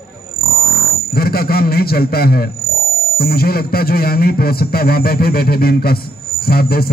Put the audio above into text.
घर का काम नहीं चलता है। तो मुझे लगता है जो यहाँ नहीं पहुंच सकता वहां बैठे बैठे भी इनका साथ दे सकता।